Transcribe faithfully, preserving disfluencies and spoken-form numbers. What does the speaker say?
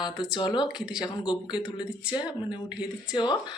তো চলো, ক্ষিতীশ এখন গপুকে তুলে দিচ্ছে, মানে উঠিয়ে দিচ্ছে ও।